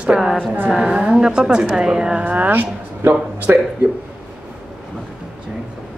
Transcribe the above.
Sparta, nggak apa-apa sayang. No, stay. Yuk.